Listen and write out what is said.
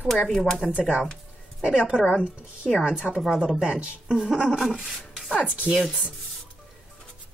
Wherever you want them to go. Maybe I'll put her on here on top of our little bench. That's cute.